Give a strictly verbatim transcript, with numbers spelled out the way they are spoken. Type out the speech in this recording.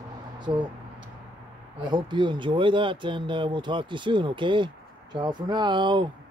So I hope you enjoy that, and uh, we'll talk to you soon, okay? Ciao for now.